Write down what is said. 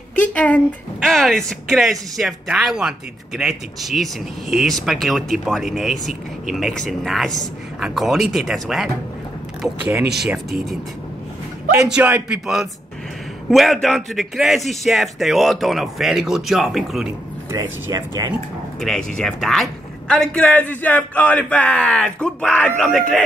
The end. Oh, this crazy chef Di wanted grated cheese in his spaghetti bolognese. He makes it nice and call it as well. But Kenny Chef didn't. Enjoy, peoples. Well done to the crazy chefs. They all done a very good job, including Crazy Chef Kenny, Crazy Chef Di, and Crazy Chef Oliver. Goodbye from the Crazy.